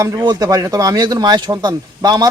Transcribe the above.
আমি বলতে পারি না, তবে আমি একজন মায়ের সন্তান বা আমার।